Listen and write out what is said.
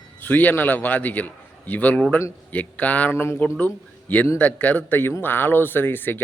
சுயநலவாதிகள். இவர்களுடன் எக்காரணம் கொண்டும் எந்த கருத்தையும் ஆலோசனை செய்ய.